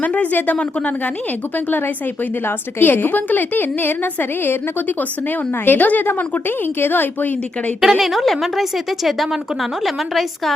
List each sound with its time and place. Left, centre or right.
0.0 s a woman's voice: left
0.5 s a woman's voice: left
2.7 s a woman's voice: left
7.8 s a woman's voice: centre